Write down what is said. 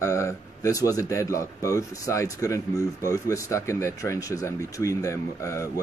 This was a deadlock. Both sides couldn't move. Both were stuck in their trenches, and between them